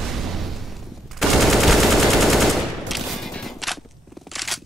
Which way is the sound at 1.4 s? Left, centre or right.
Centre.